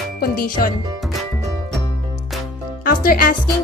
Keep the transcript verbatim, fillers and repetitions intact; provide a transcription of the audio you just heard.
condition. After asking